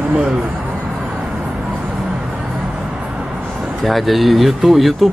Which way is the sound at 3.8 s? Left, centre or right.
Centre.